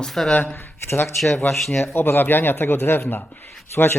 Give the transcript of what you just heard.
Atmosferę w trakcie właśnie obrabiania tego drewna. Słuchajcie,